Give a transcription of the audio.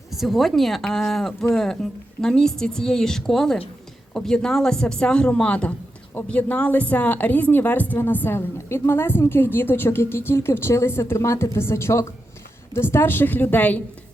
Сьогодні на місці цієї школи об'єдналася вся громада, об'єдналися різні верстви населення. Від малесеньких діточок, які тільки вчилися тримати писачок, до старших людей.